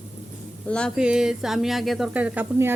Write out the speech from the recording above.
আল্লাহ হাফিজ। আমি আগে তরকারির কাপড় নিয়ে।